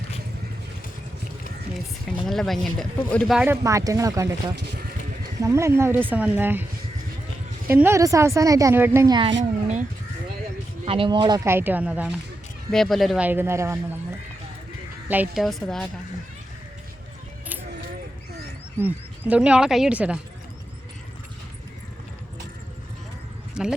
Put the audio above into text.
Yes, കണ്ടോ, നല്ല ഭംഗിയുണ്ട്. ഇപ്പോൾ ഒരുപാട് മാറ്റങ്ങളൊക്കെ ഉണ്ട് കേട്ടോ. നമ്മളെന്നാ ഒരു ദിവസം വന്നേ, എന്നോ ഒരു ദിവസം അവസാനമായിട്ട് അനുവേട്ടനും ഞാനും ഉണ്ണി അനുമോളൊക്കെ ആയിട്ട് വന്നതാണ്. ഇതേപോലെ ഒരു വൈകുന്നേരം വന്ന് നമ്മൾ ലൈറ്റ് ഹൗസ് ഇതാ കാണുന്നു. ഇത് ഉണ്ണി ഓളെ കൈ പിടിച്ചടാ. നല്ല.